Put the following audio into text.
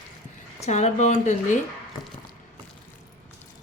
చాలా బాగుంటుంది.